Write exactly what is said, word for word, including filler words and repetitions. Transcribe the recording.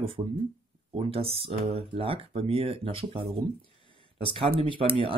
Gefunden und das äh, lag bei mir in der Schublade rum. Das kam nämlich bei mir an.